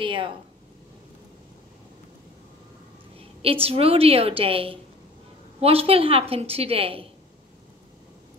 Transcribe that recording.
It's rodeo day. What will happen today?